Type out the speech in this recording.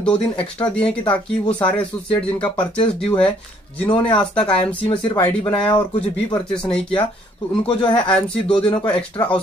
2 दिन एक्स्ट्रा दिए हैं कि ताकि वो सारे एसोसिएट जिनका परचेज ड्यू है, जिन्होंने आज तक आईएमसी में सिर्फ आईडी बनाया और कुछ भी परचेस नहीं किया, तो उनको जो है आईएमसी 2 दिनों का एक्स्ट्रा।